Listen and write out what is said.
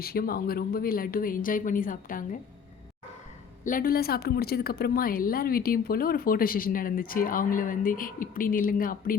விஷயம். அவங்க ரொம்பவே லட்டுவை என்ஜாய் பண்ணி சாப்பிட்டாங்க. லட்டுலாம் சாப்பிட்டு முடிச்சதுக்கப்புறமா எல்லார் வீட்டையும் போல் ஒரு ஃபோட்டோ செஷன் நடந்துச்சு. அவங்கள வந்து இப்படி நில்லுங்க, அப்படி.